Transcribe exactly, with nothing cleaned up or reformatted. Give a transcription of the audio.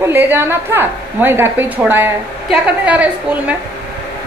ले जाना था, वहीं घर पे ही छोड़ाया है। क्या करने जा रहे हैं स्कूल में?